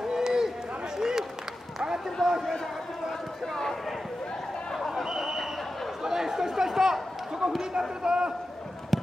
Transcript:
上がってるぞ、東上がってるぞ、気をつけろ。下だよ、下、下、下。そこフリーになってるぞ。